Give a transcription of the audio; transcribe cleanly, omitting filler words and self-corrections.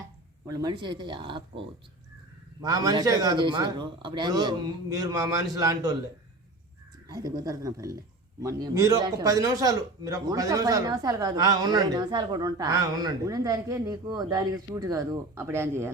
వాళ్ళు మనిషి అయితే ఆపుకోవచ్చు. మా మనిషే కాదమ్మా. చేసిర్రు. అప్పుడు ఏం ఇప్పుడు మీరు మా మనిషి లాంటి వాళ్ళే. అది కుదరదు పనిలే. మొన్న మీరు ఒక్క 10 నిమిషాలు, మీరు ఒక్క 10 ఉంటా, 10 నిమిషాలు నిమిషాలు కాదు, ఉండండి. 20 నిమిషాలు కూడా ఉంటా. ఉండండి. ఉండిన దానికే నీకు దానికి సూటు కాదు. అప్పుడు ఏం చేయాలి?